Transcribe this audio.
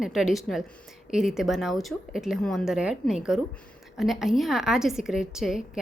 ને ટ્રેડિશનલ એ રીતે બનાવું છું, એટલે હું અંદર એડ નહીં કરું. અને અહીંયા આ જે સિક્રેટ છે કે